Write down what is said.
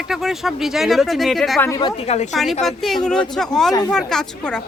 একটা করে সব ডিজাইন আপনাদেরকে দেখাবো। পানিপাত্তি, এগুলো হচ্ছে অল ওভার কাজ করা।